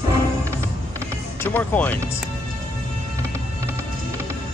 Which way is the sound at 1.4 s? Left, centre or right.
Centre.